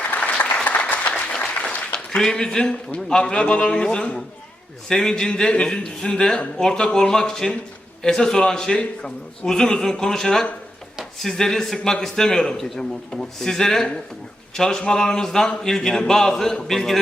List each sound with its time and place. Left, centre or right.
0.3 s applause: left
4.9 s a man's voice: centre